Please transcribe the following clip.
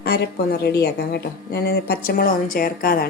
അരപ്പൊന്ന് റെഡിയാക്കാം കേട്ടോ. ഞാൻ പച്ചമുളകൊന്നും ചേർക്കാതാണ്.